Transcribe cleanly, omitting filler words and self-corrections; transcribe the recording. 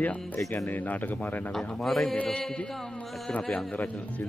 ඒ කියන්නේ නාටකම රෑ 9:00මාරයි මේ දවස් ටිකේ. ඇත්තටම අපේ අංගරචන.